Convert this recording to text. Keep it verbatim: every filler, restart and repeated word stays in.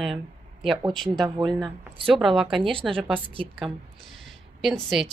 Я очень довольна. Все брала, конечно же, по скидкам. Пинцетик.